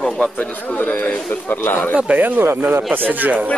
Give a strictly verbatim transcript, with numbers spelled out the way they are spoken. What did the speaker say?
Qua per discutere, per parlare. Vabbè, allora andate a passeggiare.